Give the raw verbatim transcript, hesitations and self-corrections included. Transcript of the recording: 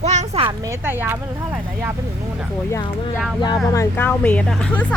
กว้าง สาม เมตรแต่ยาวไม่รู้เท่าไหร่นะ ยาวไปถึงนู่นอ่ะ โหยาวมาก ยาวมาก ยาวประมาณ เก้า เมตรอะ คือ